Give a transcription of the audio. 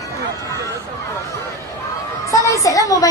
Sau đây sẽ là một bài.